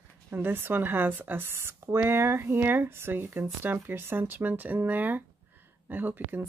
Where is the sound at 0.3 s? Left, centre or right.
Right.